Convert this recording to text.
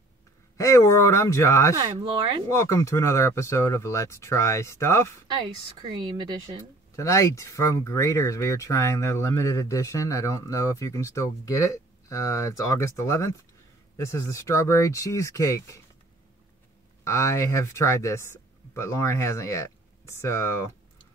Hey world, I'm Josh. I'm Lauren. Welcome to another episode of Let's Try Stuff. Ice Cream Edition. Tonight from Graeter's, we are trying their limited edition. I don't know if you can still get it. It's August 11th. This is the strawberry cheesecake. I have tried this, but Lauren hasn't yet. So